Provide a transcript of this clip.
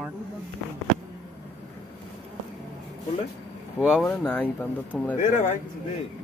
খোয়া মানে নাই পান্দা তোমরা। দে রে ভাই, কিছু দে।